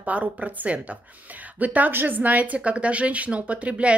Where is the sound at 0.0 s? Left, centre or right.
Right.